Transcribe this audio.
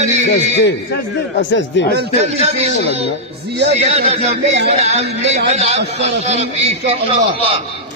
أساس دين. نلتمس زيادة في الملعب الشرفي إن شاء الله.